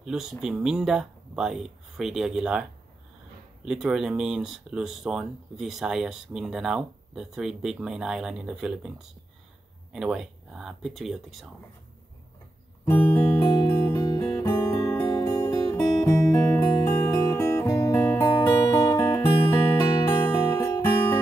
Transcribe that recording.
Luzviminda by Freddie Aguilar literally means Luzon, Visayas, Mindanao, the three big main island in the Philippines. Anyway, patriotic song.